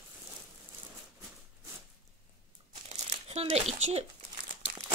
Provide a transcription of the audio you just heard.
Sonra içi.